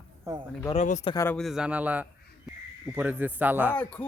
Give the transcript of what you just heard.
হ্যাঁ। মানে ঘরের অবস্থা খারাপ হয়েছে, জানালা উপরে যে চালা। হ্যাঁ, খুব।